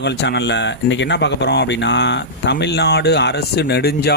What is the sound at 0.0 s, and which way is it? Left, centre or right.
Speech, left.